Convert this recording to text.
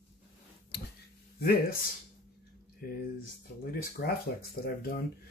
This is the latest Graflex that I've done.